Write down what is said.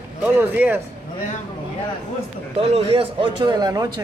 Todos los días. No dejan bloguear a gusto. Todos los días, 8 de la noche.